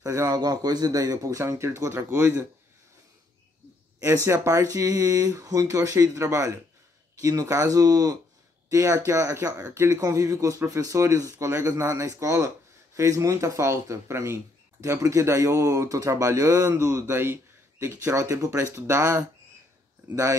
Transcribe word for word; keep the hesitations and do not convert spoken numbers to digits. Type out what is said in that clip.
Fazendo alguma coisa, daí depois já me entreto com outra coisa. Essa é a parte ruim que eu achei do trabalho. Que no caso, ter aquela, aquela, aquele convívio com os professores, os colegas na, na escola, fez muita falta pra mim. Até porque daí eu tô trabalhando, daí tem que tirar o tempo pra estudar, daí.